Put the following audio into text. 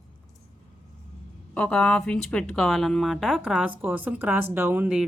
ఒక half inch పెట్టుకోవాలన్నమాట cross కోసం, క్రాస్ డౌన్.